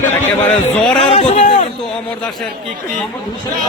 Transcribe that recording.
একেবারে জ্বরের গতিতে কিন্তু অমর দাসের কিকটি।